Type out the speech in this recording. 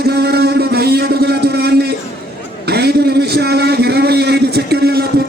Round 1000 అడుగుల దూరాన్ని 5 నిమిషాల 25 సెకండ్లలో.